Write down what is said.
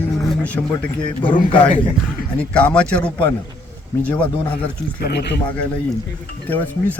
उणीव मी 100% भरून काढली आणि कामाच्या रूपानं मी जेव्हा 2024ला मतं मागायला येईन, त्यावेळेस मी.